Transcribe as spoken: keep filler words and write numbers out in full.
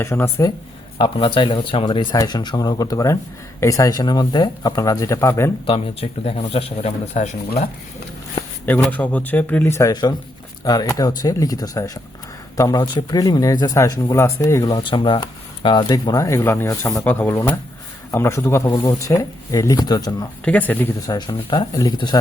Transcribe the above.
Suggestion আছে, আপনারা চাইলে হচ্ছে আমাদের এই সাজেশন সংগ্রহ করতে পারেন। এই সাজেশনের মধ্যে আপনারা যেটা পাবেন, তো আমি হচ্ছে একটু দেখানোর চেষ্টা করি আমাদের সাজেশনগুলো। এগুলো সব হচ্ছে প্রিলি সাজেশন আর এটা হচ্ছে লিখিত সাজেশন। তো আমরা হচ্ছে প্রিলিমিনারি যে সাজেশনগুলো আছে, এগুলো হচ্ছে আমরা দেখবো না, এগুলো নিয়ে হচ্ছে আমরা কথা বলবো না। আমরা শুধু কথা বলবো হচ্ছে এই লিখিতর জন্য, ঠিক আছে? লিখিত সাজেশনটা, লিখিত।